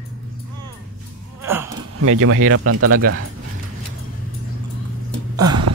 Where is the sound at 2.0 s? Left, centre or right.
Right.